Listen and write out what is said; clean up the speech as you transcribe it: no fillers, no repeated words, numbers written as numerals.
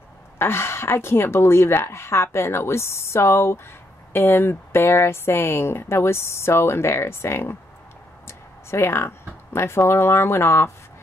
I can't believe that happened. That was so embarrassing. That was so embarrassing. So yeah, my phone alarm went off.